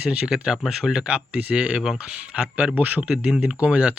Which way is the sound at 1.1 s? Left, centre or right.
Right.